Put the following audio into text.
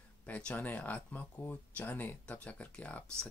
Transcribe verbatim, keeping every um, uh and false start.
पहचाने, आत्मा को जाने, तब जाकर के आप।